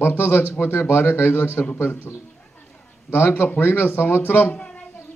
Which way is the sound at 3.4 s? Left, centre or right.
Left.